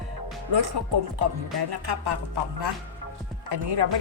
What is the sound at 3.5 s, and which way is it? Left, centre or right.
Speech, right.